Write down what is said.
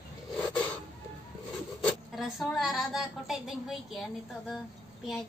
ᱨᱟᱹᱥᱩᱱ ᱟᱨ ᱟᱫᱟ ᱠᱚᱴᱮᱡ ᱫᱚᱧ ᱦᱩᱭ ᱠᱮᱜᱼᱟ᱾ ᱱᱤᱛᱚᱜ ᱫᱚ ᱯᱮᱸᱭᱟᱡᱽ।